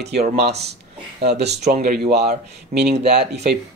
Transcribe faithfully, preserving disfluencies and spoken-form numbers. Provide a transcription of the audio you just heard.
Your mass, uh, the stronger you are. Meaning that if I